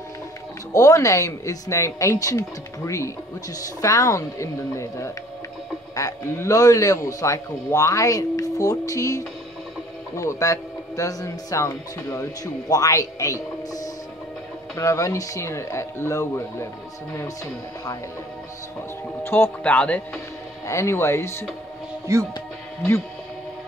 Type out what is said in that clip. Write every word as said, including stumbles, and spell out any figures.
Its ore name is named Ancient Debris, which is found in the Nether at low levels, like Y forty. Well, that doesn't sound too low, to Y eight. But I've only seen it at lower levels. I've never seen it at higher levels as far as people talk about it. Anyways, you, you.